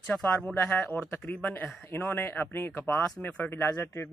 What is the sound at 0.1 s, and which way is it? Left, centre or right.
A man's voice, centre.